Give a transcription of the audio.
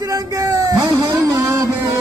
हर हर Mahadev.